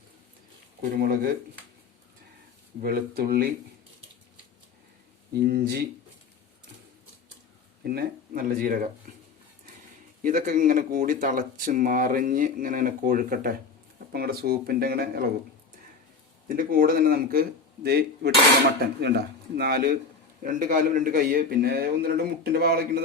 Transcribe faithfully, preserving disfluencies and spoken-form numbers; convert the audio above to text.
കുരുമുളക്, വെളുത്തുള്ളി, ഇഞ്ചി, പിന്നെ നല്ല ജീരകം, ഇതൊക്കെ ഇങ്ങനെ കൂടി തളച്ച് മറിഞ്ഞ് ഇങ്ങനെ ഇങ്ങനെ കൊഴുക്കട്ടെ. അപ്പം ഇങ്ങടെ സൂപ്പിന്റെ ഇങ്ങനെ ഇളകും. ഇതിന്റെ കൂടെ തന്നെ നമുക്ക് ഇത് വെട്ടിക്കുന്ന മട്ടൻ ഇതുണ്ട, നാല് രണ്ട് കാലും രണ്ട് കയ്യ്, പിന്നെ ഒന്ന് രണ്ട് മുട്ടിന്റെ ഭാഗങ്ങളൊക്കെ ഉണ്ട്.